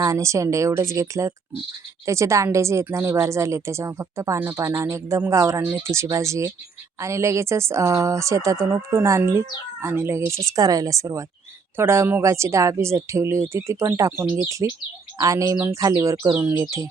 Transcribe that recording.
आणि शेंडे एवढंच घेतलं. त्याचे दांडे जे आहेत ना निबार झाले, त्याच्यामुळे फक्त पानं पानं आणि एकदम गावरान मेथीची भाजी आहे. आणि लगेचच शेतातून उपटून आणली आणि लगेचच करायला सुरुवात. थोडं मुगाची डाळ भिजत ठेवली होती, ती पण टाकून घेतली आणि मग खालीवर करून घेते.